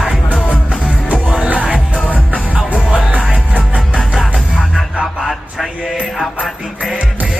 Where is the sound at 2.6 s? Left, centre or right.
Right.